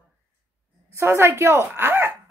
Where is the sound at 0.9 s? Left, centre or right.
Right.